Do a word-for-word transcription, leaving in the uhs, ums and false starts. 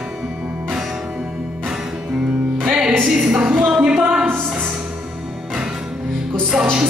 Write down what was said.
Эй, лисица, захлопни пасть, кусочку.